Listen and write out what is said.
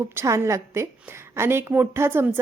खूप छान लागते. आणि एक मोठा चमचा.